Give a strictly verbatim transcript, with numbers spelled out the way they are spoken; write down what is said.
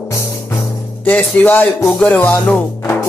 તે સિવાય ઉગરવાનું.